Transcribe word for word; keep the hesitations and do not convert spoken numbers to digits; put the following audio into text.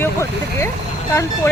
করতে গিয়ে, কারণ।